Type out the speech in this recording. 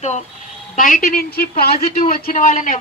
బయట నుంచి పాజిటివ్ వచ్చిన వాళ్ళని.